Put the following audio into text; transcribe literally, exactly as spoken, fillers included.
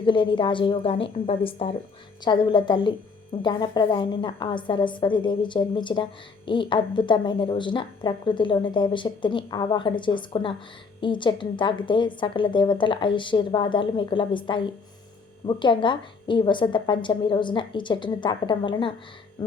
తిరుగులేని రాజయోగాన్ని అనుభవిస్తారు. చదువుల తల్లి, జ్ఞానప్రదాయనైన ఆ సరస్వతీదేవి జన్మించిన ఈ అద్భుతమైన రోజున ప్రకృతిలోని దైవశక్తిని ఆవాహన చేసుకున్న ఈ చెట్టును తాకితే సకల దేవతల ఆశీర్వాదాలు మీకు లభిస్తాయి. ముఖ్యంగా ఈ వసంత పంచమి రోజున ఈ చెట్టును తాకటం వలన.